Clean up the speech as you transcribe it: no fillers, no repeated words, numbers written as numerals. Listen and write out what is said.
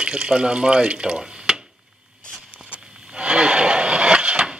Nyt pannaan maitoon. Maitoon.